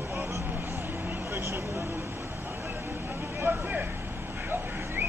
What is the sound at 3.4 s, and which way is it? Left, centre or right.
Vehicle, right.